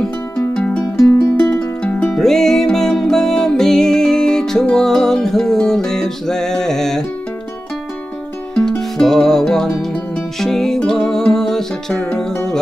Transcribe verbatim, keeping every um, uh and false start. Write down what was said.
Remember me to one who lives there, for one she was a true.